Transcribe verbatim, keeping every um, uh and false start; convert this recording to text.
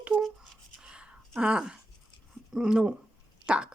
А, ну, так.